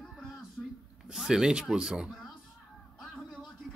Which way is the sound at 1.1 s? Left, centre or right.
Centre.